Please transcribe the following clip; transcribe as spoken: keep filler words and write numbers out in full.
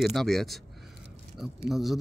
Jedna věc. No, za